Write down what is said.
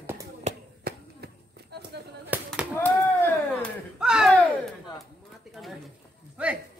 Hei. Hei.